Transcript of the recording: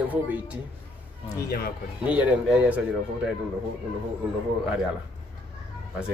Fof ɓe itti. Ñiiƴe makko ɗen. Ñiiƴe ɗen, ɗe yeesooje ɗo fof, tawi ɗum ɗo fof, ɗum ɗo fof, ɗum ɗo fof hari alaa. Parce que